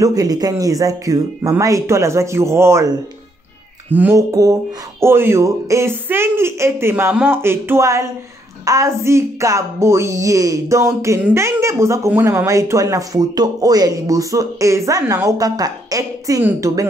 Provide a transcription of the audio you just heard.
Eloko elekani eza ke Mama Étoile azwaki rôle moko oyo esengi ete Mama Étoile azika boye. Donc ndenge boza komona Mama Étoile na foto oyo ya liboso, eza nango kaka acting tobenga.